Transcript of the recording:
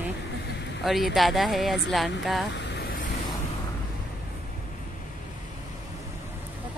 और ये दादा है अजलान का।